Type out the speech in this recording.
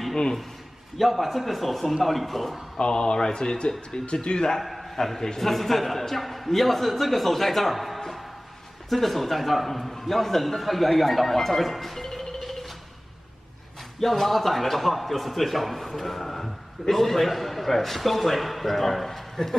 要把这个手松到里头。 Oh, right. So to do that application, 它是这个，你要是这个手在这儿，这个手在这儿，要忍着它远远的往这儿走。要拉展了的话，就是这效果。搂腿，勾腿。 Right.